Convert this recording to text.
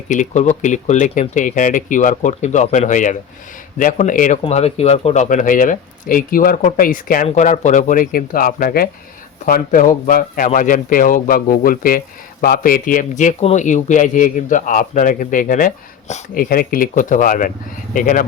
Click করব। Click করলে কিন্তু এখানে একটা কিউআর কোড কিন্তু ওপেন হয়ে যাবে। দেখুন, এরকমভাবে QR code open হয়ে যাবে। এই কিউআর কোডটা স্ক্যান করার পরে পরেই কিন্তু আপনাকে ফোনপে হোক বা অ্যামাজন পে হোক বা গুগল পে বা পেটিএম, যে কোনো ইউপিআই থেকে কিন্তু আপনারা কিন্তু এখানে এখানে ক্লিক করতে পারবেন। এখানে।